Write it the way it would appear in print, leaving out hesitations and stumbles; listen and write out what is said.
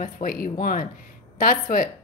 With what you want. That's what